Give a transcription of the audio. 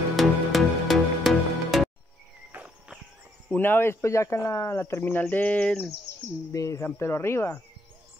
Una vez pues ya acá en la terminal de San Pedro Arriba,